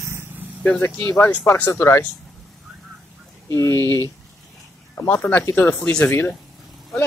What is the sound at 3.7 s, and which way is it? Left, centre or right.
Speech, right.